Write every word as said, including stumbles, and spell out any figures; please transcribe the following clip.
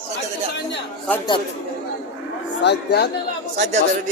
চার দাঁত, চার দাঁত। চার দাঁত।